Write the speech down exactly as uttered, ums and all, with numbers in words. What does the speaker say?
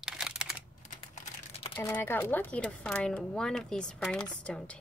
And then I got lucky to find one of these rhinestone